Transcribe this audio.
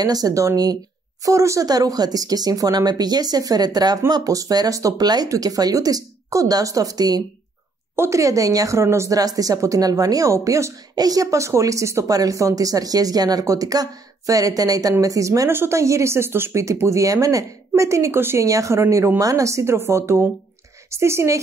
Ένα σεντόνι. Φορούσε τα ρούχα της και σύμφωνα με πηγές έφερε τραύμα από σφαίρα στο πλάι του κεφαλιού της κοντά στο αυτί. Ο 39χρονος δράστης από την Αλβανία, ο οποίος έχει απασχολήσει στο παρελθόν τις αρχές για ναρκωτικά, φέρεται να ήταν μεθυσμένος όταν γύρισε στο σπίτι που διέμενε με την 29χρονη Ρουμάνα σύντροφό του. Στη συνέχεια